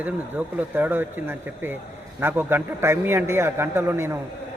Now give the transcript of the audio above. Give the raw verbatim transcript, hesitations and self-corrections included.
జోకులో తేడా వచ్చిందని చెప్పి నాకు ఒక గంట టైం ఇవ్వండి, ఆ గంటలో నేను.